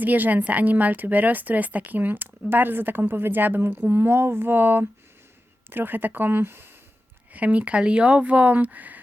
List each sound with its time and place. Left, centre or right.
0.0 s a woman's voice: right
7.3 s speech: right